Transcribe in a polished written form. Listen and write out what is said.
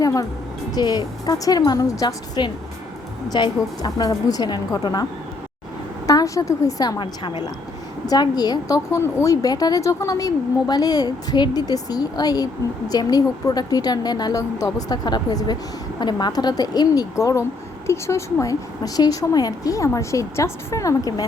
আমার যে কাছের মানুষ, জাস্ট ফ্রেন্ড, যাই হোক আপনারা বুঝে নেন ঘটনা, তার সাথে হয়েছে আমার ঝামেলা। যা গিয়ে তখন ওই ব্যাটারে যখন আমি মোবাইলে থ্রেট দিতেছি, ওই যেমনি হোক প্রোডাক্ট রিটার্ন নেয়, নাহলে কিন্তু অবস্থা খারাপ হয়ে যাবে, মানে মাথাটাতে এমনি গরম। ঠিক সেই সময় আর কি আমার সেই জাস্ট ফ্রেন্ড আমাকে।